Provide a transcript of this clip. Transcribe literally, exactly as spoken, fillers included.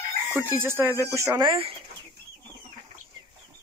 Kurki zostały wypuszczone.